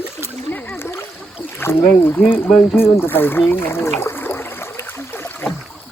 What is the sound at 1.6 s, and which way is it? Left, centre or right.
Speech, left.